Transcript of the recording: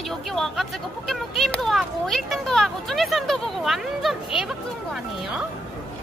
여기 와가지고 포켓몬 게임도 하고 1등도 하고 쭈니산도 보고 완전 대박 좋은 거 아니에요?